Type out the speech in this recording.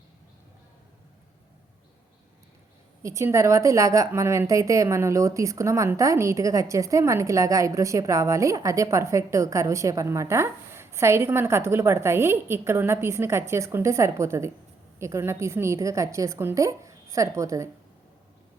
ఇచ్చిన తర్వాత ఇలాగా మనం ఎంతైతే మనం లోతు తీసుకున్నామో అంతా నీట్గా కట్ చేస్తే మనకి ఇలాగా ఐబ్రో షేప్ రావాలి. అదే perfect curve shape అనమాట. సైడ్కి మనకు అతుకులు పడతాయి. ఇక్కడ ఉన్న పీస్ని కట్ చేసుకుంటే సరిపోతుంది. ఇక్కడ ఉన్న పీస్ని నీట్గా కట్ చేసుకుంటే సరిపోతుంది.